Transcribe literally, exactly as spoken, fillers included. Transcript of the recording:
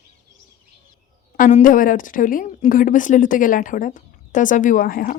आणून देवाऱ्यावरती ठेवली. घट बसलेले होते गेल्या आठवड्यात, त्याचा व्ह्यू आहे हा.